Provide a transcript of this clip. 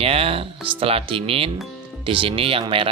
Setelah dingin, di sini yang merah.